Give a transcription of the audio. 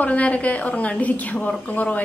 കുറേ നേരമൊക്കെ ഉറങ്ങാണ്ടിരിക്കാം, ഉറക്കം കുറവായി.